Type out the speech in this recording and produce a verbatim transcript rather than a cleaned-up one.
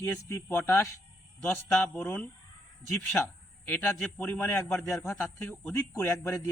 TSP, potash, দস্তা, boron, gypsum, এটা যে পরিমাণে একবার দেওয়ার কথা তার থেকে অধিক করে একবারে দিয়ে।